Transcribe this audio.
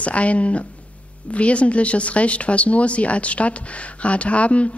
Ein wesentliches Recht, was nur Sie als Stadtrat haben.